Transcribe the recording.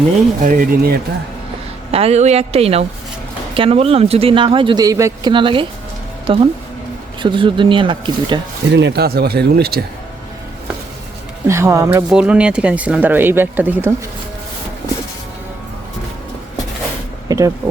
নেই আর এডি নেই একটা। আগে ওই একটাই নাও। কেন বললাম, যদি না হয়, যদি এই ব্যাগ কেনা লাগে তখন শুধু শুধু নিয়ে লাভ কি দুইটা। এটা নেটা আছে বাসায় 19টা। হ্যাঁ, আমরা বোলোনিয়া থেকে নিয়েছিলাম। দাঁড়াও, এই ব্যাগটা দেখি তো। এটা।